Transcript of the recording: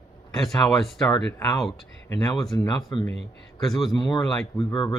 That's how I started out, and that was enough for me, because it was more like we were